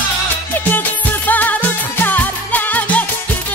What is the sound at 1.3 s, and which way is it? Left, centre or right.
Music, left.